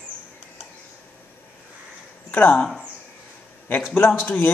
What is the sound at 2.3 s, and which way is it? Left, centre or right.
Speech, left.